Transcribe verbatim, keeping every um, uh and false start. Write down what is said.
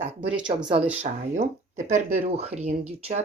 Так, бурячок залишаю. Тепер беру хрін, дівчата.